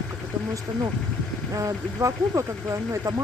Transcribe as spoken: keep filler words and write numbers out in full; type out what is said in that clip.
Потому что, ну, два куба, как бы, ну, это